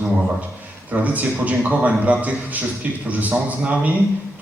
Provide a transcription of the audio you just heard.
Kontynuować. Tradycję podziękowań dla tych wszystkich, którzy są z nami,